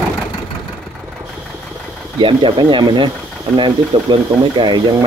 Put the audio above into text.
Dạ em chào cả nhà mình ha. Hôm nay em tiếp tục lên con máy cày Yanmar.